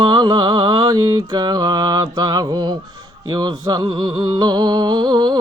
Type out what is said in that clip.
মালাইকাতাহু ইউসাল্লুনা।